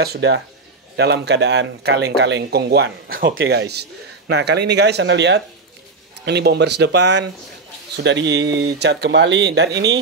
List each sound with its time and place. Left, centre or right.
0.0 s speech: right